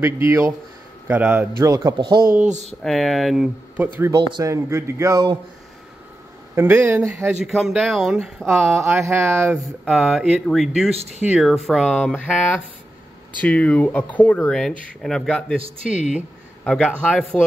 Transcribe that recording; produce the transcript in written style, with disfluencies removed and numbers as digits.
Big deal. Gotta drill a couple holes and put 3 bolts in, good to go. And then as you come down, I have it reduced here from half to a quarter inch, and I've got this T. I've got high flow.